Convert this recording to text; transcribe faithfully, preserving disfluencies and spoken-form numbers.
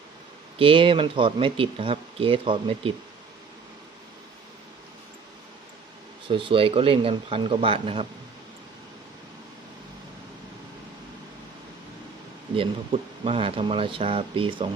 เก๊มันถอดไม่ติดนะครับ เก๊ถอดไม่ติด สวยๆก็เล่นกันพันกว่าบาทนะครับ เหรียญพระพุทธมหาธรรมราชาปี